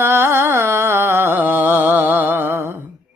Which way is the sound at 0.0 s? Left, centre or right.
Right.